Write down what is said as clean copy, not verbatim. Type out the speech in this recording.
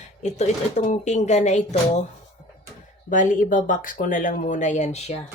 Itong pinggan na ito, bali iba-box ko na lang muna yan siya.